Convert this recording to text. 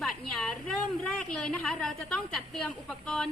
บัติเนี่ยเริ่มแรกเลยนะคะ เราจะต้องจัดเตรียมอุปกรณ์